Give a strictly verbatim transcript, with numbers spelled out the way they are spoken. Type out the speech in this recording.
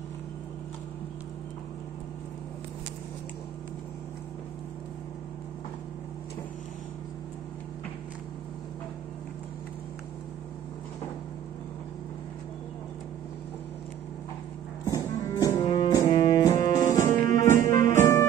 (no speech)